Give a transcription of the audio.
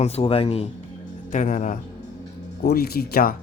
Słowenii, trenera Kuricicia.